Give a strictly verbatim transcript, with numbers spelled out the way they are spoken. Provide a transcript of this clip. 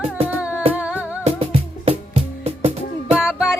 বাবার।